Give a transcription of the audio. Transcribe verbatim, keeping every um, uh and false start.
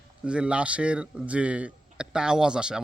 যে লাশের যে একটা আওয়াজ আসে।